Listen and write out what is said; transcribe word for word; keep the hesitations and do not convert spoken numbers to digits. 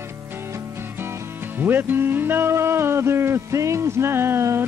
With no other things now.